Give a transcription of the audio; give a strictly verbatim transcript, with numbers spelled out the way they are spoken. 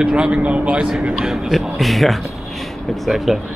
Driving now bicycle here in this house. Yeah, exactly.